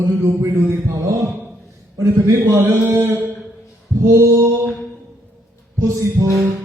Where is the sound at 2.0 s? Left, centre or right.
Right.